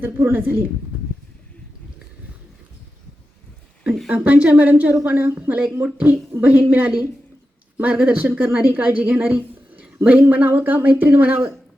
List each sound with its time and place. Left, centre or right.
0.0 s a woman's voice: right
4.1 s a woman's voice: centre
8.3 s a woman's voice: right
8.5 s a woman's voice: centre